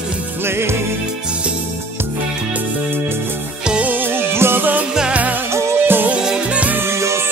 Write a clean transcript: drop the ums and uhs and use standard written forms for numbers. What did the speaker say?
Plate. Oh, brother man, oh, to your